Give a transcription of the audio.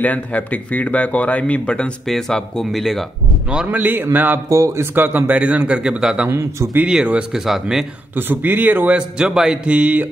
Length, haptic feedback और IMEI button space आपको मिलेगा। नॉर्मली मैं आपको इसका कंपैरिजन करके बताता हूं सुपीरियर OS के साथ में। तो सुपीरियर OS जब आई थी